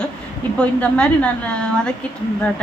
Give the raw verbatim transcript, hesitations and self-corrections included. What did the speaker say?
இப்போ இந்த மாதிரி நான் வதக்கிட்டு இருந்த.